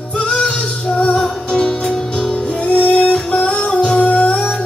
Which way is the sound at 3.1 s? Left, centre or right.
Left.